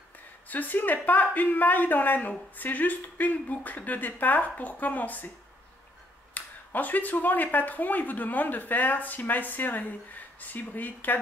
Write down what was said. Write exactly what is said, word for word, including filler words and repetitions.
Ceci n'est pas une maille dans l'anneau, c'est juste une boucle de départ pour commencer. Ensuite, souvent les patrons, ils vous demandent de faire six mailles serrées, six brides, quatre.